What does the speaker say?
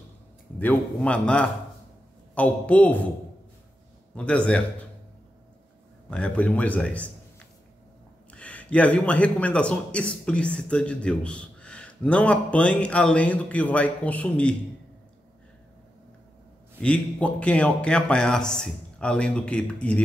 deu o maná ao povo no deserto, na época de Moisés. E havia uma recomendação explícita de Deus: não apanhe além do que vai consumir. E quem apanhasse além do que iria